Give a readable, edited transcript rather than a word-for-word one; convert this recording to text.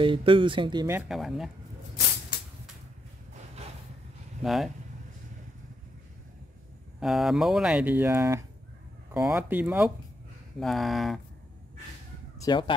24 cm các bạn nhé. Đấy. Mẫu này thì có tim ốc là chéo.